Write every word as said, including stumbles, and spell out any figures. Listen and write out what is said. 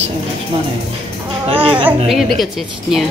So much money. Like even uh, Maybe because it's new.